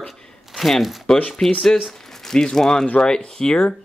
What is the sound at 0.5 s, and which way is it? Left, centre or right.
Speech, centre.